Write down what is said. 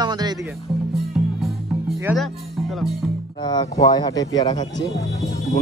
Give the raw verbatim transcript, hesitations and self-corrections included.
আমাদের এইদিকে, ঠিক আছে, চলো। খোয়াই হাটে পেয়ারা খাচ্ছি।